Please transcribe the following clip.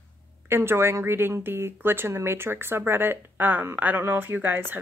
Enjoying reading the Glitch in the Matrix subreddit. I don't know if you guys have